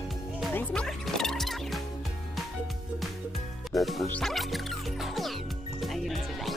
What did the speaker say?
Ayun sila.